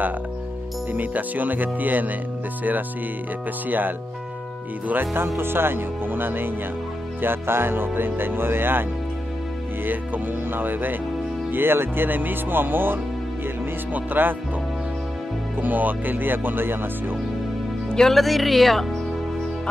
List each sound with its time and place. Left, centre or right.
0.9 s speech: right
3.6 s speech: right
5.1 s music: right
9.8 s music: right
11.5 s music: right
15.6 s music: right
17.8 s music: centre
18.1 s speech: centre